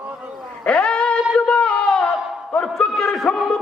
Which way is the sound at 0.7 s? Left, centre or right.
Left.